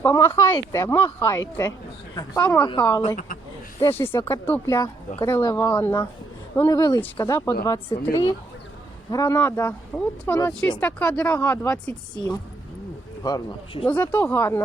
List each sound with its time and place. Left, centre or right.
0.0 s speech: centre
10.2 s speech: centre
13.2 s speech: centre
13.8 s speech: centre